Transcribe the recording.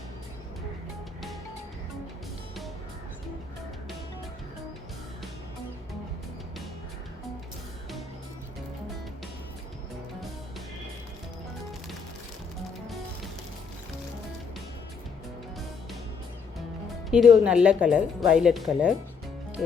இது ஒரு நல்ல colour, violet colour.